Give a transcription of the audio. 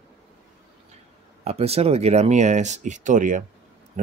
A pesar de que la mía es historia, no.